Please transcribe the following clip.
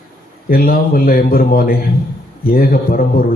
எல்லாம் வல்ல எம்பெருமானே, ஏக பரம்பொருள்.